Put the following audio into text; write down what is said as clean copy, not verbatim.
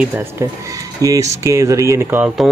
Best है। ये इसके ज़रिए निकालता हूँ।